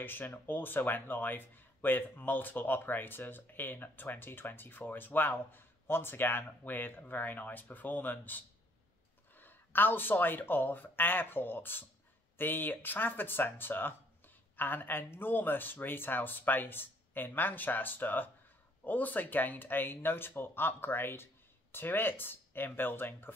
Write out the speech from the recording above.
Also went live with multiple operators in 2024 as well, once again with very nice performance. Outside of airports, the Trafford Centre, an enormous retail space in Manchester, also gained a notable upgrade to its in-building